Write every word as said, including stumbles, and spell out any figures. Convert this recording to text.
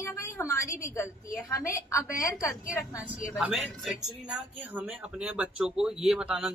ना कहीं हमारी भी गलती है, हमें अवेयर करके रखना चाहिए हमें बचपन से। एक्चुअली ना कि हमें अपने बच्चों को ये बताना।